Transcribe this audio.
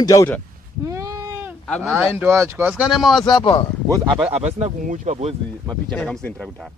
Ndauta. Hayi, ndoatya asikana emaWhatsApp. Because hapasina kumutya because mapicha ndakamusendera kudhara.